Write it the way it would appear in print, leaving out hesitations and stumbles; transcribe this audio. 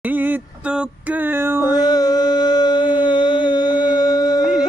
Itukewi.